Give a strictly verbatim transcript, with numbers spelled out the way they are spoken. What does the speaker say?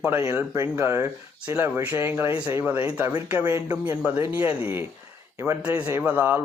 அடிப்படையில் பெண்கள் சில விஷயங்களை செய்வதை தவிர்க்க வேண்டும் என்பது நியதி. இவற்றை செய்வதால்.